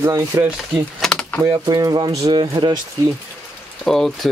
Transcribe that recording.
Dla nich resztki, bo ja powiem wam, że resztki od